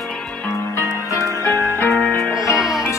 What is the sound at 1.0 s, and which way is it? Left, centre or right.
Music, right.